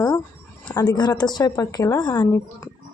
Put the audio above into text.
आधी घरातच स्वयंपाक केला आणि.